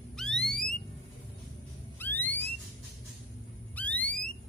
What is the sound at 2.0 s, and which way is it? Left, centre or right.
Music, centre.